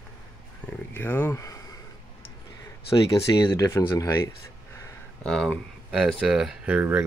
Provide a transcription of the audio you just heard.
There we go. So you can see the difference in height as to her regular.